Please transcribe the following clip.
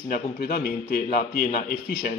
Completamente la piena efficienza.